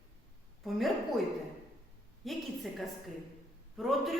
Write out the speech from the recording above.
Поміркуйте, які це казки? Про